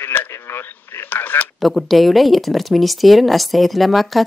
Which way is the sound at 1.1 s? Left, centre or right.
Left.